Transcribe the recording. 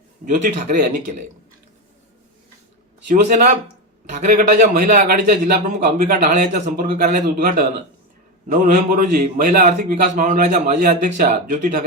ज्योती ठाकरे यांनी केलंय. शिवसेना ठाकरे गटाच्या महिला आघाडीच्या जिल्हाप्रमुख अंबिका डहाळे यांच्या संपर्क कार्यालयाचं उद्घाटन 9 नोव्हेंबर रोजी महिला आर्थिक विकास महामंडळाच्या माजी अध्यक्षा ज्योती ठाकरे.